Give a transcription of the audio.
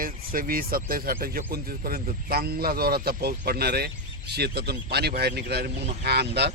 26, 27, 28, 29 पर्यंत चांगला जोराचा पाऊस पडणार आहे. शेतातून पाणी बाहेर निघणार आहे, म्हणून हा अंदाज.